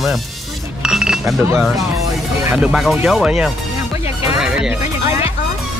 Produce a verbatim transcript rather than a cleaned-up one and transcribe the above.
Anh được anh được ba con chốt rồi nha. Không có da cá, có da cá.